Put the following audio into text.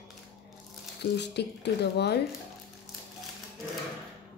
to stick to the wall.